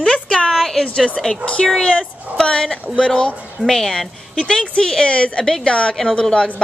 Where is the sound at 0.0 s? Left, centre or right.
Left.